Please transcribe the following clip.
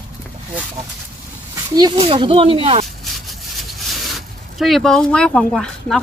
衣服有是多里面。这一包歪黄瓜拿。